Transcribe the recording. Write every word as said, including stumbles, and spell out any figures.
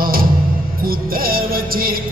குத்த வச்சு.